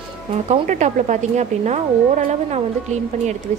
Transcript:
counter டாப்பில் பார்த்தீங்க அப்படின்னா ஓரளவு நான் வந்து க்ளீன் பண்ணி எடுத்து